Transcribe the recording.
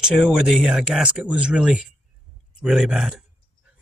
Too, where the gasket was really, really bad.